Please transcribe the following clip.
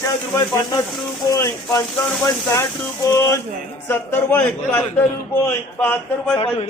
रुपये, 50 रुपये, 55 रुपये, 60 रुपये, 70 रुपये, 71 रुपये, 72 रुपये.